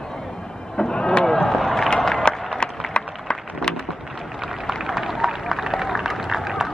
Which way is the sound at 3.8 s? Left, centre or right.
Centre.